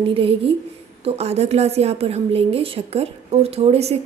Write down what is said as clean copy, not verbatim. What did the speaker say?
रहेगी। तो आधा ग्लास यहाँ पर हम लेंगे शक्कर और थोड़े से।